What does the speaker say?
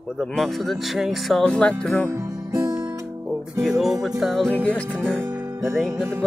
Where the monsters and chainsaws like to run. Oh, we get over 1,000 guests tonight. That ain't nothing but.